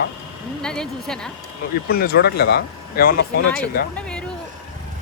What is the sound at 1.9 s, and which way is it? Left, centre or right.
Speech, left.